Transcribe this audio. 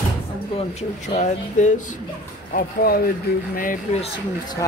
I'm going to try this. I'll probably do maybe some